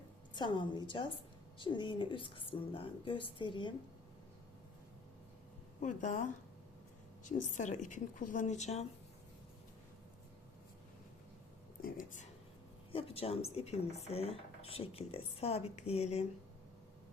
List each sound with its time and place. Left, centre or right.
0.3 s a woman's voice: centre
5.8 s speech: left
11.8 s a sound: left
12.9 s speech: left